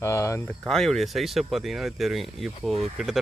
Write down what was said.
இந்த காயோடைய சைஸை பார்த்தீங்கன்னா தெரியும். இப்போது கிட்டத்தட்ட.